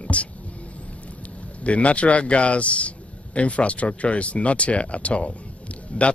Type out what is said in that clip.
The natural gas infrastructure is not here at all. That